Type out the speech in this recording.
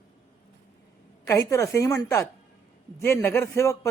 काही तर असेही म्हणतात, जे नगरसेवक.